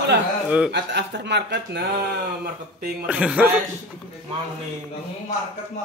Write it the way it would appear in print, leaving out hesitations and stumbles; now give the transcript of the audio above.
At aftermarket nah, marketing, marketplace, money. Market.